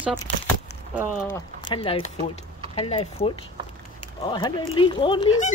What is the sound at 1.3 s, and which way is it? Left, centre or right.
Speech, centre.